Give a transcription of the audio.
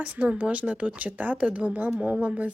Можна тут читати двома мовами.